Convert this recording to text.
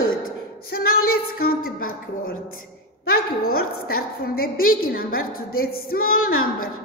Good. So now let's count backward. Backward, start from the big number to the small number.